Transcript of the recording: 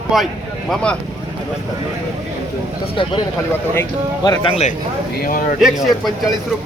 रुपये मामा, कसं काय, बरं आहे ना खाली वातावरण? बरं, चांगलं आहे. 145 रुपये.